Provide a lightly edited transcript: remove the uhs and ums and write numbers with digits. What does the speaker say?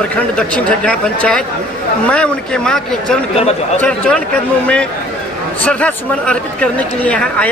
प्रखंड दक्षिण झरिया पंचायत, मैं उनके मां के चरण कदमों में श्रद्धा सुमन अर्पित करने के लिए यहाँ आया।